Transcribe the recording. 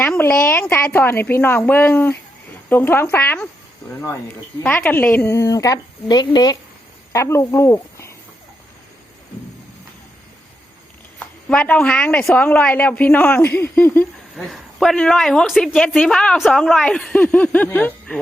ยามมื้อแลงถ่ายทอดให้พี่น้องเบิ่ง ดงทองฟาร์ม ตัวน้อยๆ นี่ก็ขี้ พากันเล่นกับเด็กๆ กับลูกๆ วัดเอาหางได้ 200 แล้วพี่น้อง เพิ่น 160 70 เฮาเอา 200 นี่